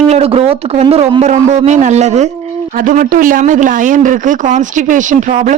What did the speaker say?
எங்களோட க்ரோத்துக்கு வந்து ரொம்ப ரொம்பவுமே நல்லது. அது மட்டும் இல்லாமல் இதில் அயன் இருக்குது. Constipation problem.